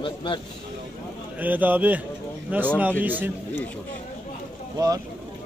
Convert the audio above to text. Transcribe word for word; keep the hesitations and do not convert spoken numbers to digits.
Mert Mert. Evet abi. Nasılsın abi, iyisin? İyi çok. Var.